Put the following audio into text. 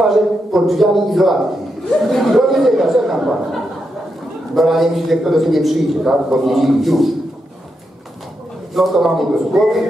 Pod drzwiami izolatki. Do widzenia, żegnam pana. Baranie myśli, że kto do ciebie przyjdzie, tak? Bo odwiedzili już. No to mamy to z głowy.